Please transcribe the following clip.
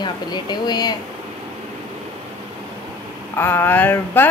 यहाँ पे लेटे हुए हैं। और।